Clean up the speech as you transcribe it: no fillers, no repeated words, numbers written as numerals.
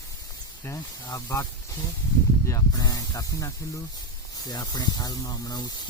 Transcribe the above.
Friends, આ ભાત છે જે આપણે કાપી નાખેલું, તે આપણે હાલમાં હમણાં.